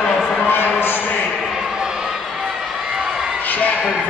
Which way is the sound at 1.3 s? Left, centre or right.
Centre.